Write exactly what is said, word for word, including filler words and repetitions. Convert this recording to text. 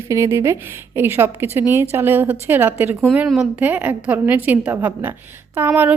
টিফিনে দিবে, এই সব কিছু নিয়ে চলে হচ্ছে রাতের ঘুমের মধ্যে এক ধরনের চিন্তা ভাবনা। তো আমারও।